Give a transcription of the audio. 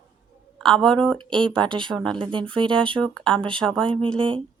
আবারও এই পাটের সোনালি দিন ফিরে আসুক, আমরা সবাই মিলে।